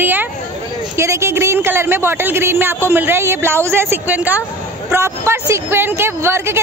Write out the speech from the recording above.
है। ये देखिए ग्रीन कलर में, बॉटल ग्रीन में आपको मिल रहा है। ये ब्लाउज है सीक्वेंस का, प्रॉपर सीक्वेंस के वर्क के।